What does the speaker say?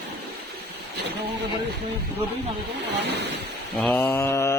Ikaw kung kay Ruby, makita mo, marami. Ah.